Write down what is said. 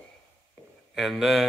And then